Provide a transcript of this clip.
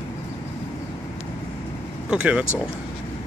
Okay, that's all.